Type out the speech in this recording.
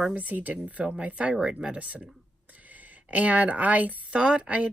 Pharmacy didn't fill my thyroid medicine. And I thought I had